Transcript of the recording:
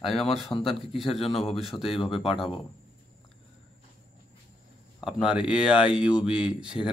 আমি আমার সন্তানকে কিসের জন্য ভবিষ্যতে এইভাবে পাঠাবো? আপনার AIUB সেখানে।